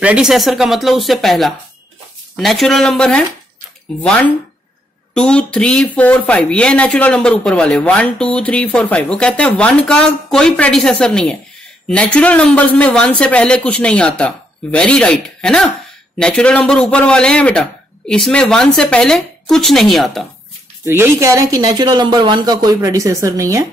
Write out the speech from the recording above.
Predecessor का मतलब उससे पहला। नेचुरल नंबर है 1 2 3 4 5, ये नेचुरल नंबर ऊपर वाले 1 2 3 4 5। वो कहते हैं 1 का कोई प्रेडिसेसर नहीं है, नेचुरल नंबर्स में 1 से पहले कुछ नहीं आता। वेरी राइट है ना, नेचुरल नंबर ऊपर वाले हैं बेटा, इसमें 1 से पहले कुछ नहीं आता। तो यही कह रहे हैं कि नेचुरल नंबर 1 का कोई प्रेडिसेसर नहीं है।